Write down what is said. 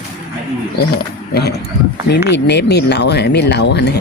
มีมีดเหน็บ มีดเหลาฮะ มีดเหลาฮะนะ